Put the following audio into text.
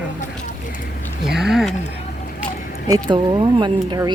Yan. Ito, mandarin.